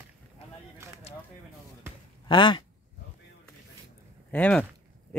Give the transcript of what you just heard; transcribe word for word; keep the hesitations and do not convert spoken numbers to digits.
ඈ එහෙම.